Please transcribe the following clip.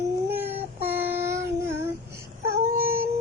Na panas. Kaulan.